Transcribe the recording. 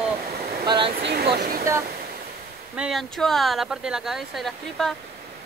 Balancín, bollita, media anchoa a la parte de la cabeza y las tripas.